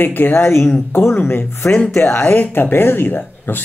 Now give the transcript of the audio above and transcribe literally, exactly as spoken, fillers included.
Quedar incólume frente a esta pérdida, ¿no es